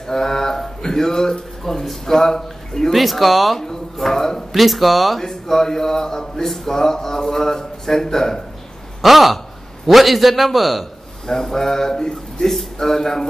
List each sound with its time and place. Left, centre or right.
0.0 s a sound: centre
0.8 s a man's voice: centre
2.9 s a man's voice: centre
3.5 s speech: centre
4.5 s a man's voice: centre
5.2 s a man's voice: centre
9.0 s a man's voice: centre
11.2 s a man's voice: centre